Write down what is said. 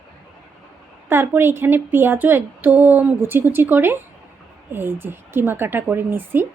তারপরে এখানে পেঁয়াজও একদম গুচি গুচি করে এই যে কিমা কাটা করে নিছি।